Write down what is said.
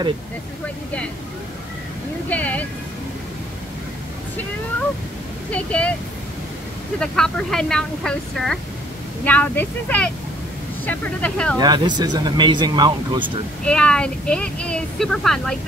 This is what you get. You get 2 tickets to the Copperhead Mountain Coaster. Now this is at Shepherd of the Hills. Yeah, this is an amazing mountain coaster. And it is super fun. Like,